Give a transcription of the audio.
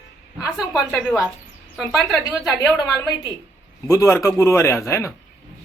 असं कोणता बी वार, पण 15 दिवस झाले एवढं मला माहिती. बुधवार का गुरुवार आहे आज, आहे ना?